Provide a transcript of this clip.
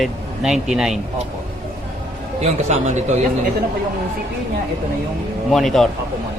99. Opo. Yung kasama dito, yun. Yes, ito na po yung CPU niya, ito na yung monitor. Opo, monitor.